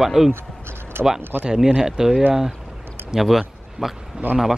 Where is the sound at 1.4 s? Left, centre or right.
Right; by 3.9 s centre.